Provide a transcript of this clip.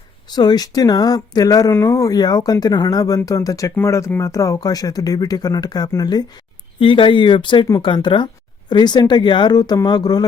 So ಇಷ್ಟು ದಿನ ಎಲ್ಲರೂ ಯಾವ ಕಂತಿನ ಹಣ ಬಂತು ಅಂತ ಚೆಕ್ ಮಾಡೋದಕ್ಕೆ ಮಾತ್ರ ಅವಕಾಶ ಇತ್ತು DBT Karnataka ಆ್ಯಪ್ನಲ್ಲಿ. ಈಗ ಈ ವೆಬ್ಸೈಟ್ ಮುಖಾಂತರ ರೀಸೆಂಟಾಗಿ ಯಾರು ತಮ್ಮ ಗೃಹ.